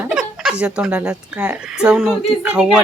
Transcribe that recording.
तिच्या तोंडाला काय चव नव्हती, खाऊ.